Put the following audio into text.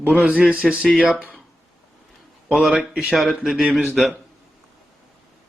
Bunu zil sesi yap olarak işaretlediğimizde.